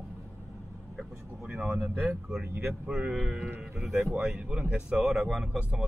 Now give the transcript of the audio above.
199불이 나왔는데 그걸 200불을 내고 아, 1불은 됐어 라고 하는 customer.